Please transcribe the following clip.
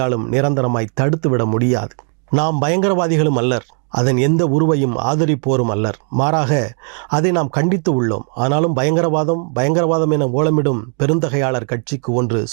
நிரந்தரமாய் தடுத்துவிட முடியாது. நாம் பயங்கரவாதிகளும் அல்லர், அதன் எந்த உருவையும் ஆதரிப்போரும் அல்லர். மாறாக அதை நாம் கண்டித்து உள்ளோம். ஆனாலும் பயங்கரவாதம் பயங்கரவாதம் என ஓலமிடும் பெருந்தகையாளர் கட்சிக்கு ஒன்று.